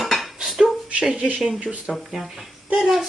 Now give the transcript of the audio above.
W 160 stopniach. Teraz